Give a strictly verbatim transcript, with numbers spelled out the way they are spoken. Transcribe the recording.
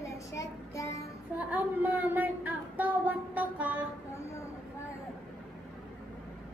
شتى. فأما من أعطى واتقى.